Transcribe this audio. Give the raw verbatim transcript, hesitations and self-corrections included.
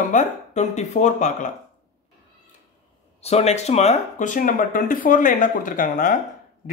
Number twenty four பார்க்கலாம். So நெக்ஸ்ட்மா question number twenty ஃபோரில் என்ன கொடுத்துருக்காங்கன்னா,